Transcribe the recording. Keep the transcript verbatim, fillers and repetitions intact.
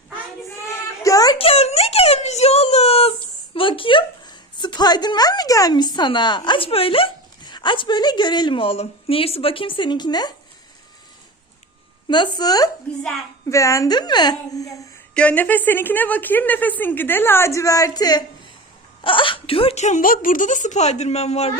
Görkem ne gelmiş oğlum? Bakayım. Spiderman mi gelmiş sana? Aç böyle. Aç böyle görelim oğlum. Nehirsu bakayım seninkine. Nasıl? Güzel. Beğendin mi? Beğendim. Gör Nefes seninkine bakayım. Nefesinki de laciverti. Aa, Görkem bak burada da Spiderman var.